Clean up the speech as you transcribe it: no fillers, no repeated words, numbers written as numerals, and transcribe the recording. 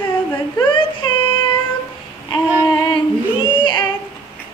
Have a good health and be at